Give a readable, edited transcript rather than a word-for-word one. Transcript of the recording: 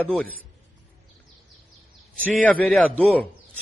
Tinha vereador.